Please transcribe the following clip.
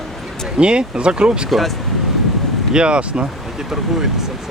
Ні? За Крупського? Ясно. Які торгують.